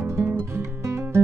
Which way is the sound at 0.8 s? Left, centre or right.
Right.